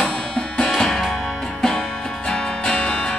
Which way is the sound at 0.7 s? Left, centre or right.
Centre.